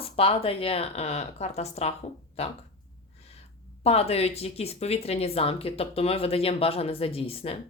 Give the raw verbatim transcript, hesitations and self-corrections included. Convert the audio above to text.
Падає е, карта страху, так? Падають якісь повітряні замки, тобто ми видаємо бажане за дійсне.